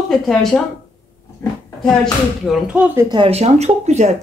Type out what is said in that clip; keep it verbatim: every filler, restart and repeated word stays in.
Deterjan tercih etmiyorum. Toz deterjan çok güzel.